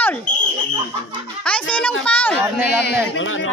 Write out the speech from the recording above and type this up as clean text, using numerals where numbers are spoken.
Ay, sinong foul? Arnel, Arnel.